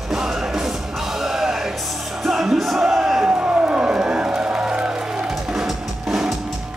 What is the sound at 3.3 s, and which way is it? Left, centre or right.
Music, right.